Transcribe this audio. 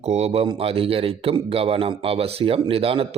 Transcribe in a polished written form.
கோபம் அதிகரிக்கும், கவனம் அவசியம். நிதானத்தோடு.